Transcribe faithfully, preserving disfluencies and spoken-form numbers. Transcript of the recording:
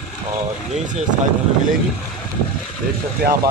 और यहीं से शायद हमें मिलेगी। देख सकते हैं आप।